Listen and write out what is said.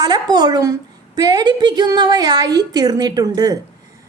പലപ്പോഴും പേടിപ്പിക്കുന്നവയായി തീർന്നിട്ടുണ്ട്.